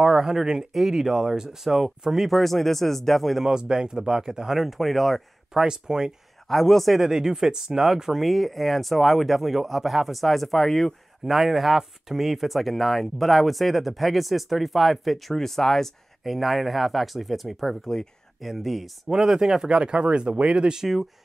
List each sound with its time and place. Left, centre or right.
0.0 s speech: centre
3.4 s speech: centre
4.6 s speech: centre
5.6 s speech: centre
6.4 s speech: centre
7.0 s speech: centre
19.0 s speech: centre
19.7 s speech: right